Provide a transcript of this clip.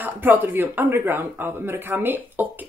Pratade vi om Underground av Murakami och